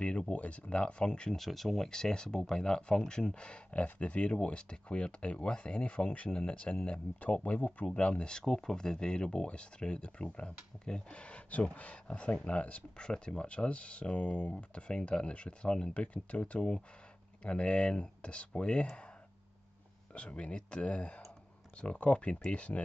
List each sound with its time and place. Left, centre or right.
0.3 s speech: left
1.3 s speech: centre
1.9 s speech: centre
3.7 s speech: left
20.2 s speech: left